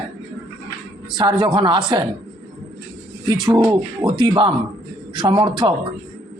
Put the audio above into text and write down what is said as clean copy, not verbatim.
Sir যখন আসেন, কিছু অতি বাম সমর্থক।